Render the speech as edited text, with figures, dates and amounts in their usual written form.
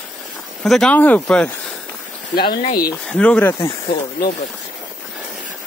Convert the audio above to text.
मतलब गांव है ऊपर? गाँव नहीं, लोग रहते हैं। हो, लोग।